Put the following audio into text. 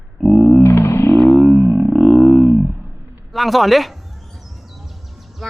ลังสอนดิ